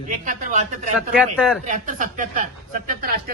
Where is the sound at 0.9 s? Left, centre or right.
Centre.